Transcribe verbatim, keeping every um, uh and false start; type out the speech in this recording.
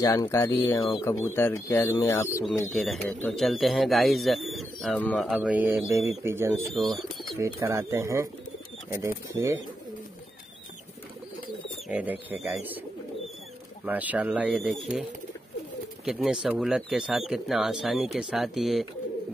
जानकारी कबूतर केयर में आपको मिलती रहे। तो चलते हैं गाइस, अब ये बेबी पिजन्स को फीड कराते हैं। ये देखिए, ये देखिए गाइस, माशाल्लाह, ये देखिए कितने सहूलत के साथ, कितना आसानी के साथ ये।